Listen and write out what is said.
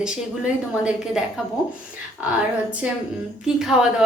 সেগুলোই তোমাদেরকে দেখাবো। আর হচ্ছে কি খাওয়া দাওয়া।